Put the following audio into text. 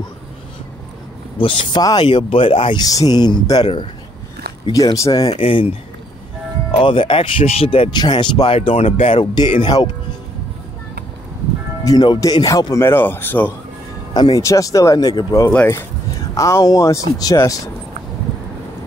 Was fire, but I seen better. You get what I'm saying? And all the extra shit that transpired during the battle didn't help, you know, didn't help him at all. So, I mean, Chess still that nigga, bro. Like, I don't want to see Chess.